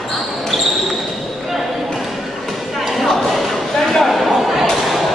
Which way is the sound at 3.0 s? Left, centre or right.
Centre.